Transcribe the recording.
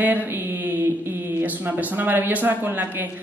Y es una persona maravillosa con la que